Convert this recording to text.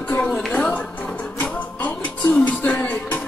Going up on a Tuesday.